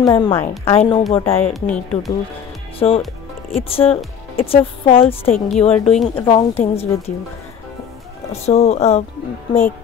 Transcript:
My mind, I know what I need to do. So it's a false thing. You are doing wrong things with you. So make.